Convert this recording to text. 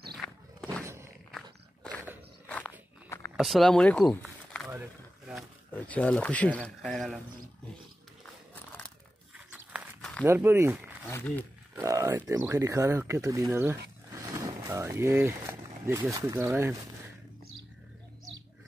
अस्सलाम वालेकुम। वालेकुम। ڇا حال آ؟ خوشي؟ خير الحمدلله۔ نر پيو ڏين؟ ها جي۔ ها، هتي مونکي ڏيکاريو ڪيئن ٿو ڏي نر۔ ها، یہ دیکھیے اس کو کر رہے ہیں۔